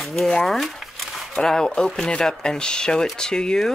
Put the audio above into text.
Warm, but I will open it up and show it to you.